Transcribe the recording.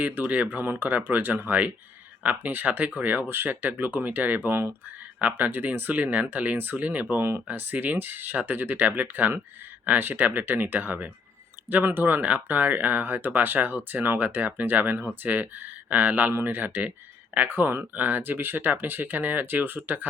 দূরে ভ্রমণ করার প্রয়োজন হয়, আপনি সাথে করে অবশ্যই একটা গ্লুকোমিটার এবং আপনার যদি ইনসুলিন নেন তাহলে ইনসুলিন এবং সিরিঞ্জ, সাথে যদি ট্যাবলেট খান সে ট্যাবলেটটা নিতে হবে। যেমন ধরুন আপনার হয়তো বাসা হচ্ছে নওগাঁতে, আপনি যাবেন হচ্ছে লালমনিরহাটে। এখন যে বিষয়টা আপনি সেখানে যে ওষুধটা